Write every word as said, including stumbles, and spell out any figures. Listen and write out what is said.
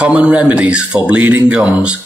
Common remedies for bleeding gums.